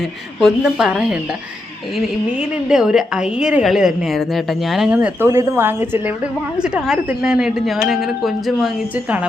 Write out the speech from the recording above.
ഒന്നും പറയണ്ട. ഈ മീനിന്റെ ഒരു അയ്യര് കളി തന്നെയായിരുന്നു കേട്ടോ. ഞാനങ്ങനെ നെത്തോലിയൊന്നും വാങ്ങിച്ചില്ല. ഇവിടെ വാങ്ങിച്ചിട്ട് ആര് തിന്നാനായിട്ട്. ഞാനങ്ങനെ കൊഞ്ചും വാങ്ങിച്ച്.